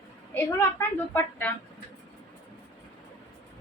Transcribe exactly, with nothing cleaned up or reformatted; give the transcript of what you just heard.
এই হলো আপনার দোপাট্টা।